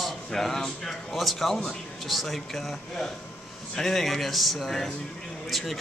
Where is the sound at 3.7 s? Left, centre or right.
Centre.